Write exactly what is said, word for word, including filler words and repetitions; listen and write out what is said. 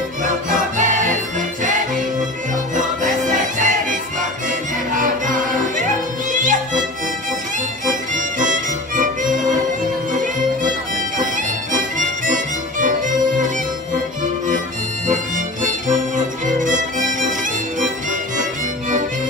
Прото без вечері, прото без вечері спати не лягаю.